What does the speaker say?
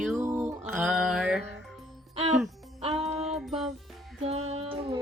You are. Up above the